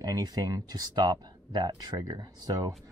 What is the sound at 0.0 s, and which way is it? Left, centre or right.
Speech, right.